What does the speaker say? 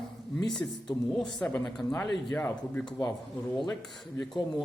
Місяць тому в себе на каналі я опублікував ролик, в якому